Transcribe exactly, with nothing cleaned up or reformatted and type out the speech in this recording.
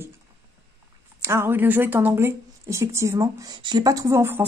Ah oui, le jeu est en anglais, effectivement. Je ne l'ai pas trouvé en français.